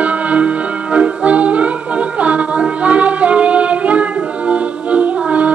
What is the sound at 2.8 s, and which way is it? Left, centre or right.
Music, right.